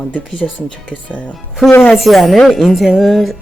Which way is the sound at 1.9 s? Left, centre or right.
Centre.